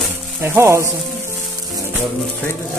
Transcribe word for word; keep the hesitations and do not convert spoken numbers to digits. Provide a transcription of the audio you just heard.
É rosa. Agora não sei.